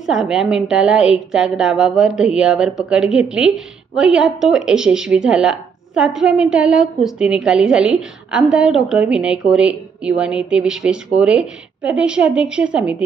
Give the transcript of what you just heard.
सहाव्या मिनिटाला एक चाक डावावर दह्यावर पकड घेतली व यात तो यशस्वी झाला. सातव्या मिनिटाला कुस्ती निकाली झाली. आमदार डॉक्टर विनय कोरे, युवा नेते विश्वेश कोरे, प्रदेशाध्यक्ष समिती.